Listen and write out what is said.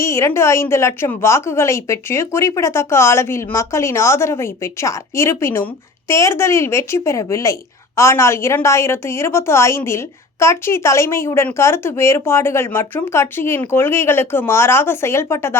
25 லட்சம் வாக்குகளை பெற்று குறிப்பிடத்தக்க அளவில் மக்களின் ஆதரவை பெற்றார். இருப்பினும் தேர்தலில் வெற்றி பெறவில்லை. ஆனால் 2025இல் கட்சி தலைமையுடன் கருத்து வேறுபாடுகள் மற்றும் கட்சியின் கொள்கைகளுக்கு மாறாக செயல்பட்டதாக.